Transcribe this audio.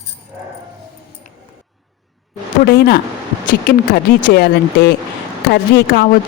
ఎప్పుడైనా chicken curry చేయాలంటే curry కావచ్చు.